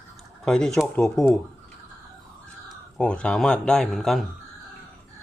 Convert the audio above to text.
ใครที่ชอบตัวผู้ ก็สามารถได้เหมือนกัน